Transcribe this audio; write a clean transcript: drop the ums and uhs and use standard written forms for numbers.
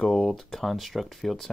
Gold Construct Field